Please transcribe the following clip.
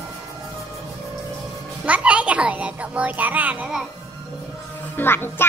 Mất hết cái hơi là cậu bôi chả ra nữa rồi. Mặn.